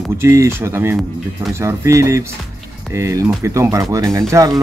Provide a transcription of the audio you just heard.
Un cuchillo, también destornillador Phillips, el mosquetón para poder engancharlo.